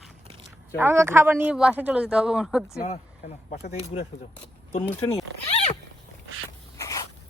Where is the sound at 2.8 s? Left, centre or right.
Left.